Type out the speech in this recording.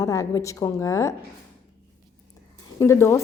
வேக வச்சுக்கோங்க. இந்த தோசை.